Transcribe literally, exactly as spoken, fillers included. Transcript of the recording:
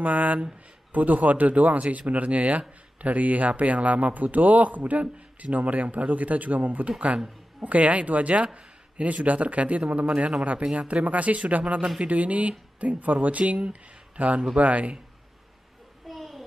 Cuman butuh kode doang sih sebenarnya ya. Dari H P yang lama butuh, kemudian di nomor yang baru kita juga membutuhkan. Oke ya, itu aja. Ini sudah terganti teman-teman ya nomor H P-nya. Terima kasih sudah menonton video ini. Thanks for watching dan bye-bye.